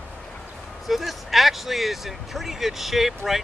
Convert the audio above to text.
So this actually is in pretty good shape right